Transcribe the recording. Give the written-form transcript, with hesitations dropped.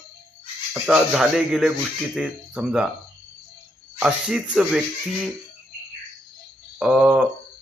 आता झाले गेले गोष्टी ते समजा अशीच व्यक्ती.